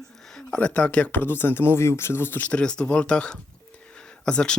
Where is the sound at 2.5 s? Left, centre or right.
Centre.